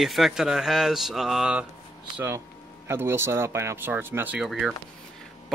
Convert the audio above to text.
The effect that it has, so have the wheel set up. I know, I'm sorry it's messy over here.